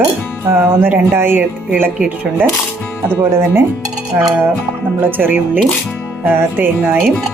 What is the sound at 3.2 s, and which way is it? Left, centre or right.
Speech, right.